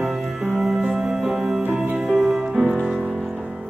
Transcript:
(no speech)